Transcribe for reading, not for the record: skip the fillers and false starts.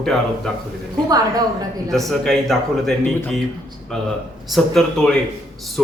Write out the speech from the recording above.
आरोप दाखवले त्यांनी. खूप आरडाओरडा केला. जसं काही दाखवलं त्यांनी की 70 तोळे.